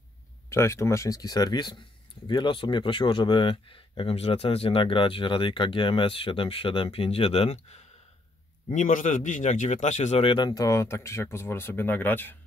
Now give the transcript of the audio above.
Cześć, tu Meszyński Serwis. Wiele osób mnie prosiło, żeby jakąś recenzję nagrać radyjka GMS 7751. Mimo że to jest bliźniak 1901, to tak czy siak pozwolę sobie nagrać.